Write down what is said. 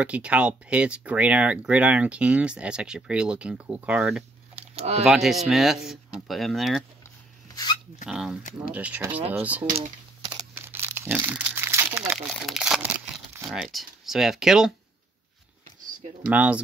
Rookie Kyle Pitts, Gridiron Kings. That's actually a pretty looking cool card. DeVonta Smith. I'll put him there. I'll just trust those. Cool. Yep. I think that's cool. All right. So we have Kittle. Skittle. Myles.